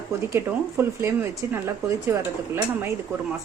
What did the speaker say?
கொதிக்கட்டும். Full flame வச்சு நல்லா கொதிச்சு வர்றதுக்குள்ளே நம்ம இதுக்கு ஒரு மசாலா.